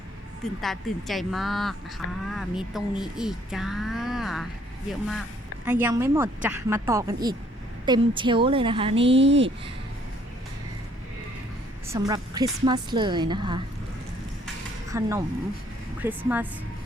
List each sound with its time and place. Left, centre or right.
0.6 s a woman's voice: centre
9.1 s speech: right
11.9 s a woman's voice: centre
14.8 s speech: centre